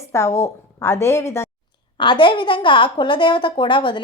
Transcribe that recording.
అదేవిధంగా కులదేవత కూడా.